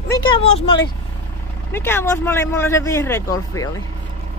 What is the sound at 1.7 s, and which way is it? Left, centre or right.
Speech, centre.